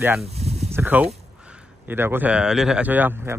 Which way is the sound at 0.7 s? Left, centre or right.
Centre.